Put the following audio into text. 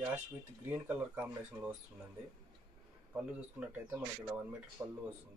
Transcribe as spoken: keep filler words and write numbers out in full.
Ash with green colour కాంబినేషన్లో వస్తుందండి. పళ్ళు చూసుకున్నట్టయితే మనకి ఇలా వన్ మీటర్ పళ్ళు వస్తుంది.